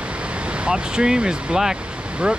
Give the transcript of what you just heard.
Upstream is Black Brook.